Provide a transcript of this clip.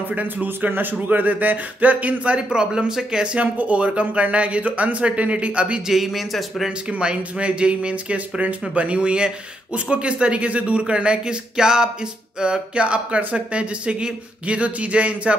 Confidence lose करना शुरू कर देते हैं। तो यार इन सारी प्रॉब्लम से कैसे हमको ओवरकम करना है, ये जो अनसर्टेनिटी अभी JEE mains aspirants के माइंड्स में, जेईई मेंस के एस्पिरेंट्स में बनी हुई है, उसको किस तरीके से दूर करना है, क्या आप कर सकते हैं जिससे कि ये जो चीजें हैं इनसे आप